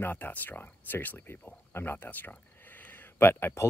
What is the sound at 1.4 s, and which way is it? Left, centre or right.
Speech, centre.